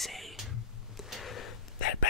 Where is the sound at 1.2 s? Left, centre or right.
Left.